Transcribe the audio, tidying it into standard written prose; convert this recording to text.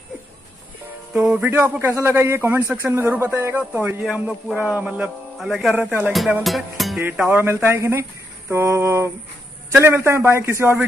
तो वीडियो आपको कैसा लगा ये कमेंट सेक्शन में जरूर बताइएगा। तो ये हम लोग पूरा मतलब अलग कर रहे थे, अलग ही लेवल पे कि टावर मिलता है कि नहीं। तो चलिए मिलते हैं, बाय किसी और वीडियो।